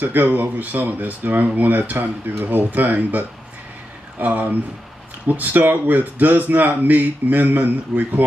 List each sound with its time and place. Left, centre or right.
0.0 s a man's voice: right